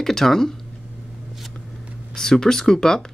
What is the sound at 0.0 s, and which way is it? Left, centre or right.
Speech, centre.